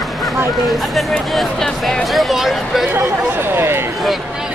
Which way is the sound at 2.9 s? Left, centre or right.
Right.